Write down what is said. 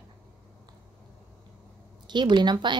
Okey, boleh nampak.